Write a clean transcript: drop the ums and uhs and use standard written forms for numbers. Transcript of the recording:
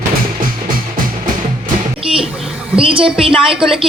BJP నాయకులకి.